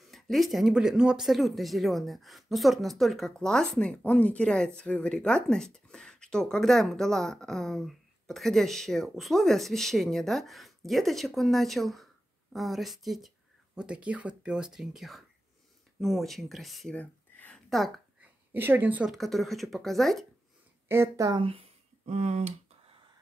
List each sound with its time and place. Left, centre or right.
0.0 s speech: centre
13.7 s speech: centre
16.9 s a sound: left
17.6 s a woman's voice: centre
18.5 s speech: right
19.1 s speech: centre
20.9 s a woman's voice: right